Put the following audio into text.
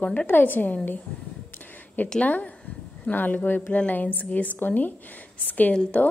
Try చేయండి. ఇట్లా నాలుగు వైపులా లైన్స్ గీసుకొని స్కేల్తో.